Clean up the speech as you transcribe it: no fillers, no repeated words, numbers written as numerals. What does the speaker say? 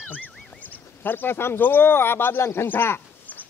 સરપંચ, આમ જોવો આ બાબલાના ધંધા.